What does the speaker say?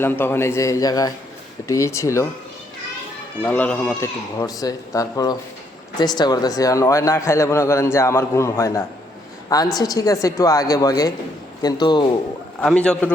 তখন এই যে এই জায়গায় একটু ছিল, আল্লাহর রহমতে একটু ভরছে। তারপরও চেষ্টা করতেছি, কারণ ওই না খাইলে মনে করেন যে আমার ঘুম হয় না। আনছি ঠিক আছে একটু আগে বাগে, কিন্তু আমি যতটুকু।